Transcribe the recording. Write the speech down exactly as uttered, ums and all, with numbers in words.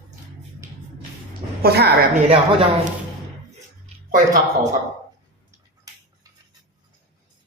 พอท่าแบบนี้แล้วเขาจัง ค่อยพับเขาครับ